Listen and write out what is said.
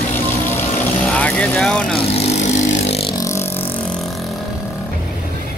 आगे जाओ ना।